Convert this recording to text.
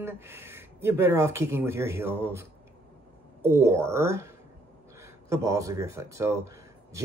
You're better off kicking with your heels or the balls of your foot. So